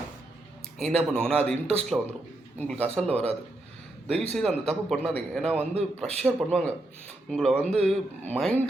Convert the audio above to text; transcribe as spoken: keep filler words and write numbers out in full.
என்ன பண்ணுவாங்கன்னா, அது இன்ட்ரெஸ்ட்டில் வந்துடும், உங்களுக்கு அசலில் வராது. தயவுசெய்து அந்த தப்பு பண்ணாதீங்க. ஏன்னா வந்து ப்ரெஷர் பண்ணுவாங்க உங்களை வந்து மைண்ட்.